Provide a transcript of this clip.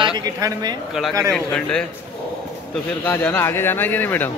कड़ाके की ठंड में कड़ाके की ठंड है। तो फिर कहाँ जाना, आगे जाना है कि नहीं मैडम?